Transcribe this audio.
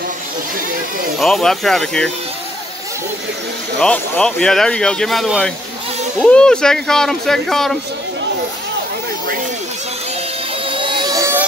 Oh, lap traffic here. Oh, yeah, there you go. Get him out of the way. Ooh, second caught him, second caught him. Are they racing for something?